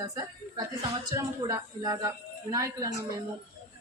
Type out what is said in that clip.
Sir. ప్రతి సంవత్సరం కూడా ఇలాగా వినాయకులను మేము.